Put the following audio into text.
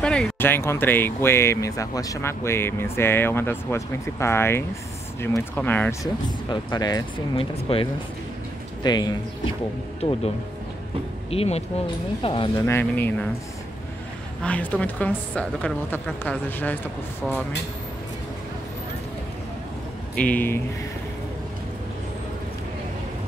Peraí. Já encontrei Güemes, a rua se chama Güemes, é uma das ruas principais de muitos comércios, pelo que parece, muitas coisas. Tem, tipo, tudo. E muito movimentada, né, meninas? Ai, eu estou muito cansada, eu quero voltar pra casa já, estou com fome. E...